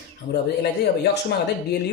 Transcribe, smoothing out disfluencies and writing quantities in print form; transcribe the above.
हाम्रो अब यसलाई चाहिँ अब यक्सकोमा गर्दै।